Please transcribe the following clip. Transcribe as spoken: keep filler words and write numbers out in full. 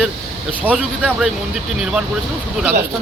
সহযোগিতায় আমরা এই মন্দিরটি নির্মাণ করেছিলাম। শুধু রাজস্থান।